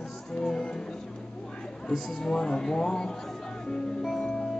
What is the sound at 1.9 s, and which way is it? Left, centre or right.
Speech, centre.